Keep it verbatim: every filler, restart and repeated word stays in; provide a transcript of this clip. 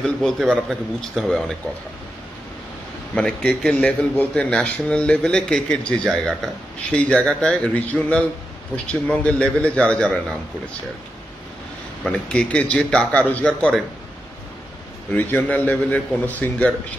বলতে এবার আপনাকে বুঝতে হবে অনেক কথা। মানে কেকের লেভেল বলতে ন্যাশনাল লেভেলে কেকের যে জায়গাটা, সেই জায়গাটায় রিজিওনাল পশ্চিমবঙ্গের লেভেলে যারা যারা নাম করেছে আর কি। মানে কেকে যে টাকা রোজগার করেন, রিজিওনাল লেভেলের কোনো সিঙ্গার।